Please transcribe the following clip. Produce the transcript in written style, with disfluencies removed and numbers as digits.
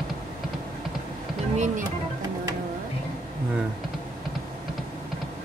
Mini. Ano?